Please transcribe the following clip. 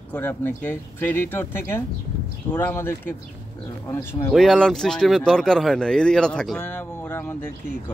করে আপনাকে প্রেডিটর থেকে। তো ওরা আমাদেরকে অনেক সময় ওই অ্যালার্ম সিস্টেমের দরকার হয় না এরা থাকলে, এবং ওরা আমাদেরকে ই করে।